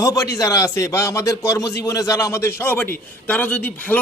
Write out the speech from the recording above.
সহপাঠী যারা আছে বা আমাদের কর্মজীবনে যারা আমাদের সহপাঠী, তারা যদি ভালো।